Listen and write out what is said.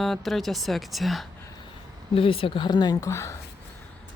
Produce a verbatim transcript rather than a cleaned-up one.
Третя секція. Дивись, як гарненько.